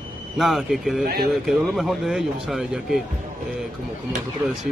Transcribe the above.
Nada, que quedó lo mejor de ellos, ¿sabes? Ya que, como nosotros decimos,